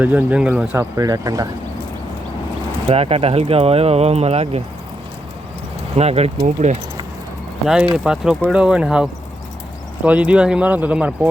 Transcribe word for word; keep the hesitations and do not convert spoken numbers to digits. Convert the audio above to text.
જો ને જંગલમાં સાપ પડ્યા કાંટા. આ કાંટા હલકા એવા વહમાં લાગે ના ઘડીકમાં ઉપડે. જાય પાથરો પડ્યો હોય ને હાવ, તો હજી દિવસની મારો તો તમારે.